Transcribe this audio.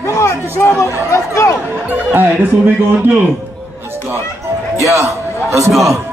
Come on, Tacoma, let's go. All right, this is what we gonna do. Let's go. Yeah, let's go.